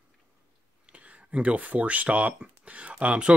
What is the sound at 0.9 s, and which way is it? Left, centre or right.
Speech, right.